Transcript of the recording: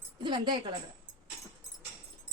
இது வெந்தய கலர்.